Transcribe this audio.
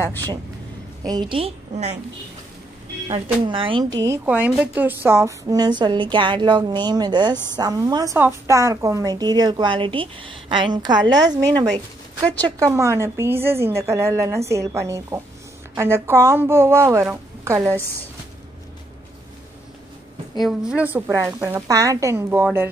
Collection 89. அடுத்து 90. கோயம்புத்தூர் சாஃப்ட்னு சொல்லி catalogue name இது. செம்ம சாஃப்டாக இருக்கும் material quality and கலர்ஸ்மே நம்ம எக்கச்சக்கமான பீசஸ் இந்த கலர்லலாம் சேல் பண்ணியிருக்கோம். அந்த காம்போவாக வரும் கலர்ஸ். எவ்வளோ சூப்பராக இருக்கு பாருங்கள். Pattern border.